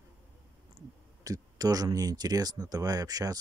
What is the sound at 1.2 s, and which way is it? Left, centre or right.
Speech, right.